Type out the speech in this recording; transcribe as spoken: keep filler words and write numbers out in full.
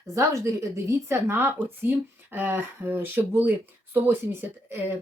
Завжди дивіться на оці, е, е, щоб були сто вісімдесят.